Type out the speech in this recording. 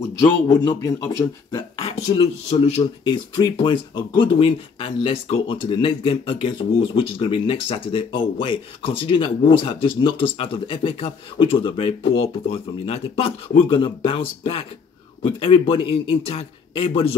Draw would not be an option. The absolute solution is 3 points, a good win, and let's go on to the next game against Wolves, which is going to be next Saturday away. Considering that Wolves have just knocked us out of the FA Cup, which was a very poor performance from United, but we're going to bounce back with everybody intact. Everybody's